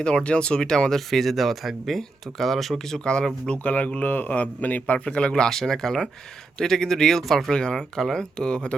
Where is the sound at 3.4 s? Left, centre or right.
Left.